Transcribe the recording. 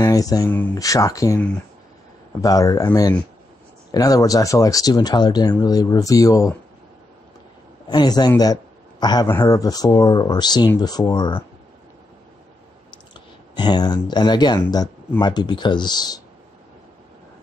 Anything shocking about it. I mean, in other words, I feel like Steven Tyler didn't really reveal anything that I haven't heard of before or seen before. And again, that might be because